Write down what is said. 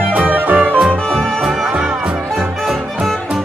(no speech)